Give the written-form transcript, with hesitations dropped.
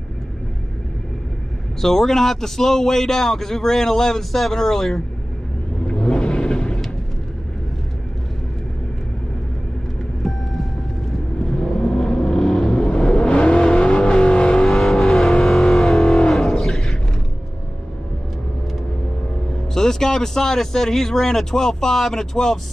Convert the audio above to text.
So we're gonna have to slow way down because we ran 11.7 earlier. So this guy beside us said he's ran a 12.5 and a 12.6.